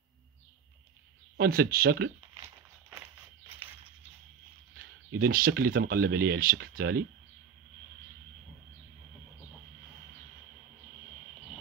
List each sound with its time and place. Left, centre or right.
1.3 s speech: right
5.2 s speech: right